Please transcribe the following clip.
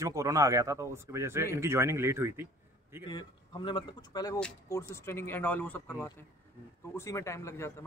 में कोरोना आ गया था तो उसकी वजह से इनकी ज्वाइनिंग लेट हुई थी, ठीक है। हमने मतलब कुछ पहले वो courses training and all वो सब करवाते हैं, तो उसी में टाइम लग जाता है।